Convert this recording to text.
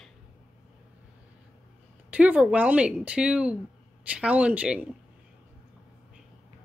Too overwhelming, too challenging.